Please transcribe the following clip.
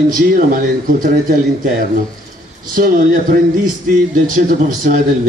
In giro, ma le incontrerete all'interno. Sono gli apprendisti del Centro Professionale del